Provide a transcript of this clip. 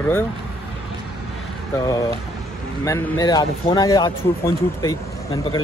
रहे हो। तो मेरे हाथ फोन आ गया, आज फ़ोन छूटते ही मैंने पकड़।